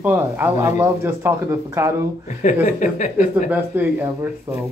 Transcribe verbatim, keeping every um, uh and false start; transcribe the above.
Fun. I, I love just talking to Fikadu. It's, it's, it's the best thing ever. So.